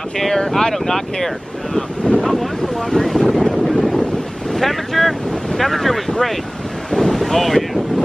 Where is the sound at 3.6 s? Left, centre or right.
Centre.